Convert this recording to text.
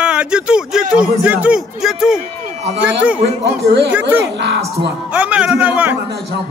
G2, G2, G2, G2, G2. Okay, wait, G2. Last one. Oh man, another one.